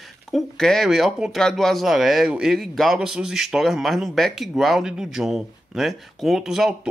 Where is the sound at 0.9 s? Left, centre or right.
Centre.